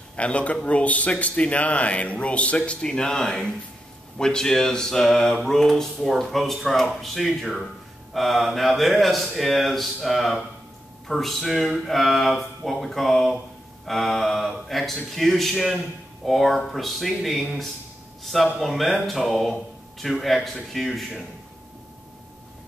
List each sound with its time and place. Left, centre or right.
0.1 s speech: left
4.2 s a sound: centre
8.1 s speech: centre